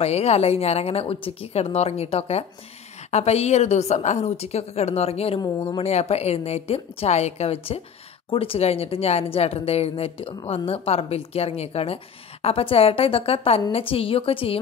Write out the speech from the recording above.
കുറേ കാലമായി ഞാനങ്ങനെ ഉച്ചയ്ക്ക് കിടന്നുറങ്ങിയിട്ടൊക്കെ. അപ്പോൾ ഈ ഒരു ദിവസം അങ്ങനെ ഉച്ചയ്ക്കൊക്കെ കിടന്നുറങ്ങി ഒരു 3 മണിയായപ്പോൾ എഴുന്നേറ്റ് ചായയൊക്കെ വെച്ച് കുടിച്ച് കഴിഞ്ഞിട്ട് ഞാനും ചേട്ടന്റെ എഴുന്നേറ്റ് വന്ന് പറമ്പിലേക്ക് ഇറങ്ങിയേക്കാണ്. അപ്പോൾ ചേട്ടൻ ഇതൊക്കെ തന്നെ ചെയ്യുകയൊക്കെ ചെയ്യും.